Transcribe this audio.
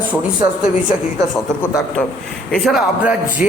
শরীর স্বাস্থ্যের বিষয়ে কিছুটা সতর্ক থাকতে হবে। এছাড়া আপনার যে